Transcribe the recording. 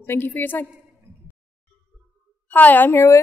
Thank you for your time. Hi, I'm here with.